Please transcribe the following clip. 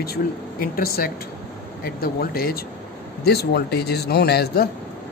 Which will intersect at the voltage. This voltage is known as the